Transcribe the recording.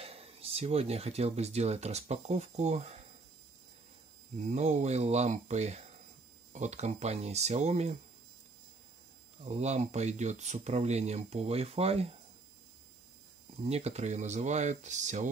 Сегодня я хотел бы сделать распаковку новой лампы от компании Xiaomi. Лампа идет с управлением по Wi-Fi. Некоторые ее называют Xiaomi.